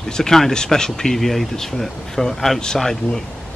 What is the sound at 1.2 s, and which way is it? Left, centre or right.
Speech, centre.